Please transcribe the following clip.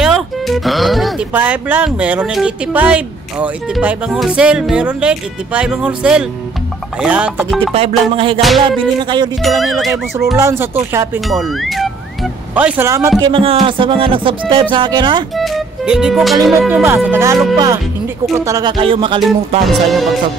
55 lang, meron din 85. Oh, 85 ang wholesale, meron din 85 ang wholesale. Ayan, tag 85 lang mga higala, bili na kayo dito lang nila kay Boss Roland sa to shopping mall. Oy, salamat kay sa mga nag-subscribe sa akin ha. Di ko kalimot nyo ba, sa Tagalog pa. Hindi ko talaga kayo makalimutan sa inyong pag-subscribe.